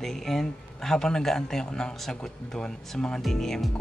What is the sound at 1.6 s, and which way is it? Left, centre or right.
Speech, left.